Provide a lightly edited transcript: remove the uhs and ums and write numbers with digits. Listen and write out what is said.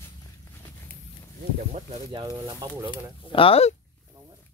Nếu trồng mít là bây giờ làm bông được rồi nè. Ừ.